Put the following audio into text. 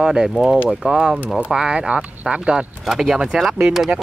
demo, rồi có mở khóa đó, 8 kênh. Rồi bây giờ mình sẽ lắp pin vô nha các.